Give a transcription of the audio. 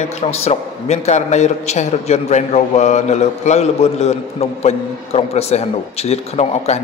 ក្នុងស្រុកមានករណីរត់ឆេះរថយន្ត Range Rover នៅលើផ្លូវល្បឿនលឿនភ្នំពេញក្រុងព្រះសីហនុ។ ឆ្លៀតក្នុងឱកាស។